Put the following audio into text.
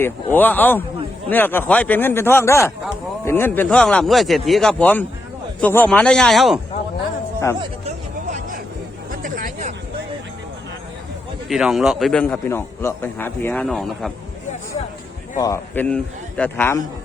โอ้เอาเนื้อก็ขอให้เป็นเงินเป็นทองเด้อเป็นเงินเป็นทองร่ำรวยเศรษฐีครับผมสุขภาพมาได้ง่ายเฮา ครับ พี่น้องเลาะไปเบิ้งครับพี่น้องเลาะไปหาพี่หาน้องนะครับ ก็เป็นจะถาม